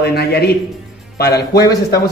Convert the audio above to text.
De Nayarit. Para el jueves estamos